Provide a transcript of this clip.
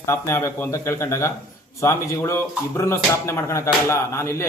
ಸ್ಥಾಪನೆ ಆಗಬೇಕು ಅಂತ ಕೇಳ್ಕೊಂಡಾಗ ಸ್ವಾಮೀಜಿಗಳು ಇಬ್ಬರನ್ನು ಸ್ಥಾಪನೆ ಮಾಡ್ಕೊಳಕ್ಕಾಗಲ್ಲ, ನಾನು ಇಲ್ಲೇ.